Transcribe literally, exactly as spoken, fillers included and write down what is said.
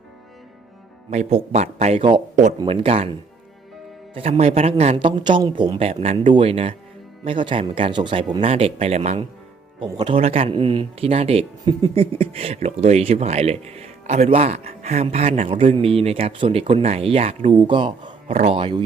ไม่พกบัตรไปก็อดเหมือนกัน แต่ทำไมพนักงานต้องจ้องผมแบบนั้นด้วยนะ ไม่เข้าใจเหมือนกันสงสัยผมหน้าเด็กไปเลยมั้ง ผมขอโทษแล้วกันอืมที่หน้าเด็ก หลงตัวเองชิบหายเลย เอาเป็นว่าห้ามพลาดหนังเรื่องนี้นะครับ ส่วนเด็กคนไหนอยากดูก็รออายุ